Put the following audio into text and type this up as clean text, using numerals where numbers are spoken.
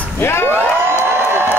Yeah!